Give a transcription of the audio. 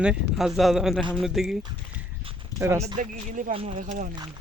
আর যাওয়া যাবে না সামনের দিকে। রাস্তা দিকে গেলে পানি দেখা যাবে না।